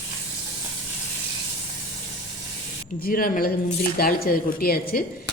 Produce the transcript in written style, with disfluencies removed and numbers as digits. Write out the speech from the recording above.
ஜீரா மிளகு முந்திரி தாளித்து அதை கொட்டியாச்சு.